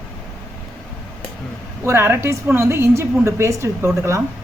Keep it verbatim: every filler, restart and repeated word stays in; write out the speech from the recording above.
ஒரு அரை டீஸ்பூன் வந்து இஞ்சி பூண்டு பேஸ்ட்டு போட்டுக்கலாம்.